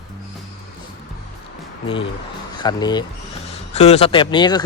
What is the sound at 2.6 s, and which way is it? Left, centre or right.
Speech, centre.